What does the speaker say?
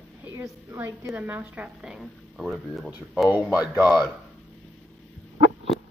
Hit your, like, do the mousetrap thing. I wouldn't be able to. Oh my god.